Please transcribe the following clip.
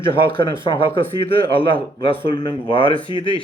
Halkanın son halkasıydı. Allah Resulü'nün varisiydi.